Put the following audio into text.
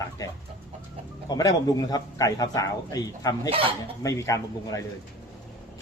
ากแดด ก็ไม่ได้บำรุงนะครับ ไก่ทำสาวไอ้ทำให้ไข่เนี่ยไม่มีการบำรุงอะไรเลย